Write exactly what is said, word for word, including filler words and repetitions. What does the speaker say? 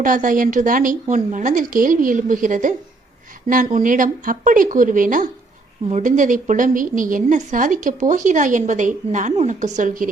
கூடாதா என்றுதானே உன் மனதில் கேள்வி எழும்புகிறது. நான் உன்னிடம் அப்படி கூறுவேனா? முடிந்ததை புலம்பி நீ என்ன சாதிக்கப் போகிறாய் என்பதை நான் உனக்கு சொல்கிறேன்.